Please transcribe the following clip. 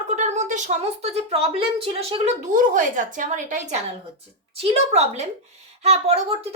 সম্পর্কটার মধ্যে সমস্ত যে প্রবলেম ছিল সেগুলো দূর হয়ে যাচ্ছে। আমার এটাই চ্যানেল হচ্ছে। ছিল প্রবলেম, হ্যাঁ, পরবর্তীতে।